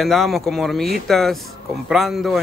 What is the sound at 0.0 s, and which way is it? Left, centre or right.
Speech, centre.